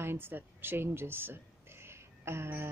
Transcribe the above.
That changes.